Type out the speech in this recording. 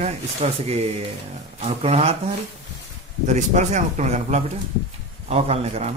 ස්පර්ශකයේ අනුක්‍රමණ හාත හරි. ඒතර ස්පර්ශකයේ අනුක්‍රමණ ගන්න පුළුවන් අපිට අවකලනය කරා.